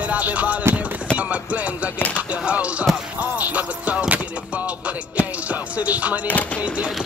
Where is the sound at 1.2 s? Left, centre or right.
Right.